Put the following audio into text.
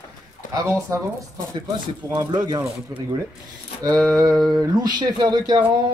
Avance, avance, t'en fais pas, c'est pour un blog, hein, alors on peut rigoler. Loucher fer de 40.